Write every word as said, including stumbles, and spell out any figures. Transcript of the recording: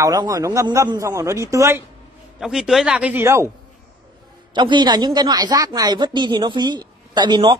Xong rồi nó ngâm ngâm xong rồi nó đi tưới. Trong khi tưới ra cái gì đâu. Trong khi là những cái loại rác này vứt đi thì nó phí, tại vì nó.